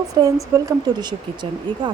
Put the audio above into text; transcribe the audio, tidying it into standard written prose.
Friends, welcome to Rishu Kitchen. ಈಗ.